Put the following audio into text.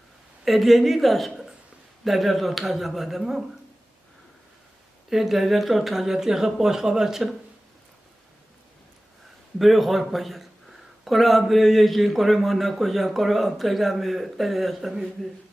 Êdênî de devleta teze bedema. Ê devleta teze têxe paş xwe ve çi birê xwe kuje. Kura em birê yekî, kurê ma nekuje, kura em têde em ê têde yaşamış bî.